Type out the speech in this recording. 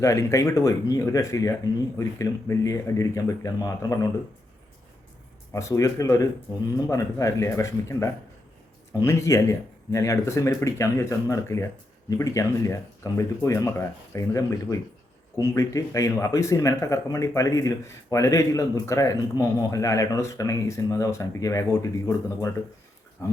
കാര്യം കൈവിട്ട് പോയി, ഇനി ഒരു രക്ഷയില്ല, ഇനി ഒരിക്കലും വലിയ അടിയടിക്കാൻ പറ്റില്ല എന്ന് മാത്രം പറഞ്ഞുകൊണ്ട് അസൂയൊക്കെ ഉള്ളവർ ഒന്നും പറഞ്ഞിട്ട് കാര്യമില്ല, വിഷമിക്കണ്ട, ഒന്നും ഇനി ചെയ്യാനില്ല. ഇനി അല്ലെങ്കിൽ അടുത്ത സിനിമയിൽ പിടിക്കാമെന്ന് ചോദിച്ചാൽ ഒന്നും നടക്കില്ല, ഇനി പിടിക്കാനൊന്നുമില്ല, കംപ്ലീറ്റ് പോയി മക്കളെ, കയ്യിൽ നിന്ന് കംപ്ലീറ്റ് പോയി, കംപ്ലീറ്റ് കയ്യിൽ നിന്ന്. അപ്പോൾ ഈ സിനിമേനെ തകർക്കാൻ വേണ്ടി പല രീതിയിലും ദുൽഖറെ നിങ്ങൾക്ക് മോഹൻലാലേട്ടനോട് ഇഷ്ടമുണ്ടെങ്കിൽ ഈ സിനിമ അത് അവസാനിപ്പിക്കുക, വേഗം OTT കൊടുക്കുന്ന പറഞ്ഞിട്ട്.